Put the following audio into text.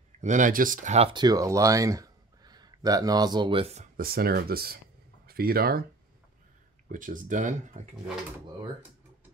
And then I just have to align that nozzle with the center of this feed arm, which is done. I can go a little lower.